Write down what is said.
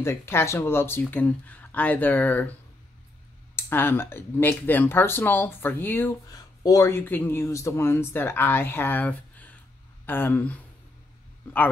The cash envelopes, you can either make them personal for you, or you can use the ones that I have already.